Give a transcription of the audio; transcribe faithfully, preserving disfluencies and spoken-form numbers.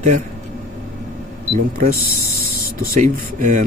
Long press to save and.